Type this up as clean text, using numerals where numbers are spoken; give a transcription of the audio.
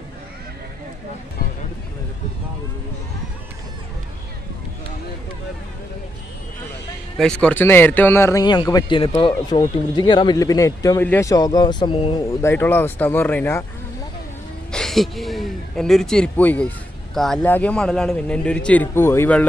Guys കുറച്ച് നേരത്തെ വന്നായിരുന്നെങ്കിൽ ഞങ്ങൾക്ക് പറ്റിയത്. ഇപ്പോൾ ഫ്ലോട്ടിംഗ് ബ്രിഡ്ജും കയറാൻ പറ്റില്ല. പിന്നെ ഏറ്റവും വലിയ ശോകാവസ്ഥ ഇതായിട്ടുള്ള അവസ്ഥ എന്ന് പറഞ്ഞു കഴിഞ്ഞാൽ എന്റെ ഒരു ചെരുപ്പ് പോയി ഗൈസ്. കാലിലാകെ മണലാണ്. പിന്നെ എന്റെ ഒരു ചെരുപ്പ് പോയി വെള്ളം.